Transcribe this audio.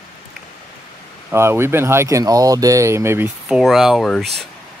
All right, we've been hiking all day, maybe 4 hours.